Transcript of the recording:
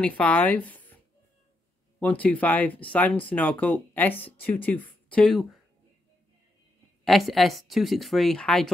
25 125 Siemens Senoko S222 SS263.